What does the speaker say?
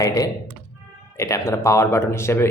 সাইডে এটা আপনারা পাওয়ার বাটন হিসেবে।